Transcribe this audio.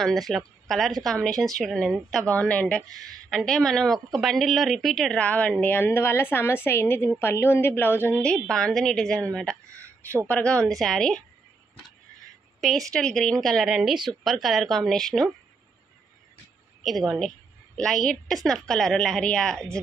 ఉంది అసలు. Colour combinations చూడండి ఎంత బాగున్నాయంటే, అంటే మనం ఒక్కొక్క బండిల్లో రిపీటెడ్ రావండి, అందువల్ల సమస్య అయింది. దీనికి పళ్ళు ఉంది, బ్లౌజ్ ఉంది, బాందిని డిజైన్ అనమాట. సూపర్గా ఉంది శారీ. Pastel green colour అండి, super colour combination. ఇదిగోండి light snuff colour, leheriya.